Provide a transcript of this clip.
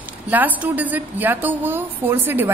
Last two digit या तो वो 4 से डिवाइड।